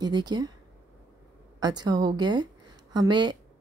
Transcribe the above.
ये देखिए अच्छा हो गया है। हमें।